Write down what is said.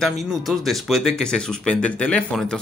Minutos después de que se suspende el teléfono. Entonces